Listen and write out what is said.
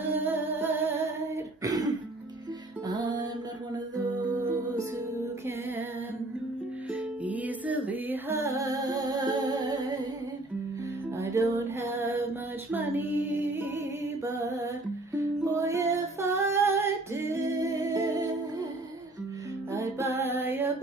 I'm not one of those who can easily hide. I don't have much money, but boy, if I did, I'd buy a